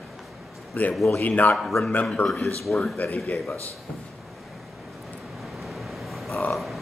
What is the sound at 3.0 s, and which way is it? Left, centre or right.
Speech, left.